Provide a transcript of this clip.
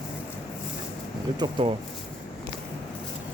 이쪽도.